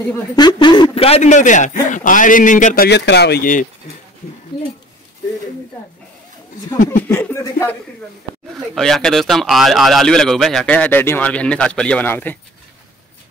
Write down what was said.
काय दिन होते यार? आज इनकर तबीयत खराब है ये। और यहाँ के दोस्तों हम आलू लगाओ भाई, यहाँ के डैडी हमारे बहन ने आज पलिया बनाए थे।